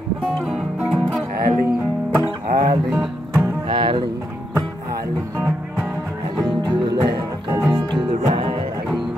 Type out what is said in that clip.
I lean, I lean, I lean, I lean. I lean to the left, I lean to the right, I lean.